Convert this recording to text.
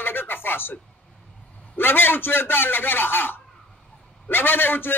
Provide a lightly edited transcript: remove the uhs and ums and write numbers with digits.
Laga qafaashay laba ujeeddaa laga lahaa, labada ujeed.